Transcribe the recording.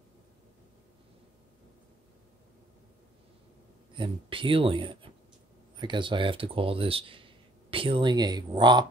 And peeling it. I guess I have to call this peeling a rock.